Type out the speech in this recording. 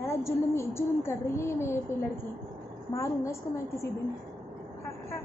जुल्म कर रही है ये मेरे पे लड़की, मारूंगा इसको मैं किसी दिन।